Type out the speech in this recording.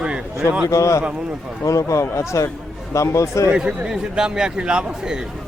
সবজি করা অনুপম। আচ্ছা, দাম বলছে? এসব জিনিসের দাম একই লাভ আছে।